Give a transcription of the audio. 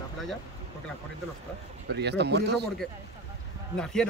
La playa, porque la corriente los trae. Pero ya están muertos. Porque nacieron.